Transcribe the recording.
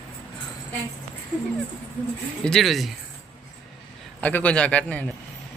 ఇచ్చుడు బుజ్జి. అక్క కొంచెం ఆ కట్టనండి.